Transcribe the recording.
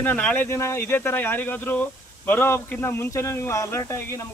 ನಾಳೆ ದಿನ ಇದೇ ತರ ಯಾರಿಗಾದ್ರೂ ಬರೋಕ್ಕಿಂತ ಮುಂಚೆನೇ ನೀವು ಅಲರ್ಟ್ ಆಗಿ ನಮ್ಗೆ.